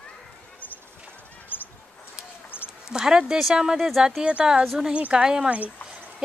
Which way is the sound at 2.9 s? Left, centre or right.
Centre.